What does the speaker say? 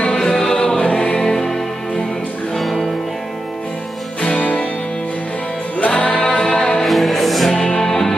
The wind comes like a